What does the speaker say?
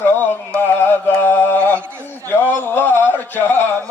Olmadan yollar çamur.